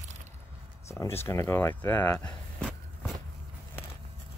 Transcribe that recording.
So I'm just going to go like that.